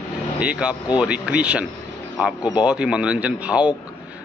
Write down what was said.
एक आपको रिक्रिएशन, आपको बहुत ही मनोरंजन भावुक।